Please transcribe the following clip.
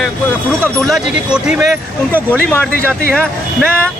फारूक अब्दुल्ला जी की कोठी में उनको गोली मार दी जाती है। मैं